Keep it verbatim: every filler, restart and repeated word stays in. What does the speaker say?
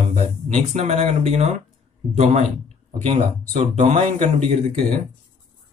Number. Next நம்ம என்ன கண்டுபிடிக்கணும்? டொமைன். ஓகேங்களா? ஸோ டொமைன் கண்டுபிடிக்கிறதுக்கு.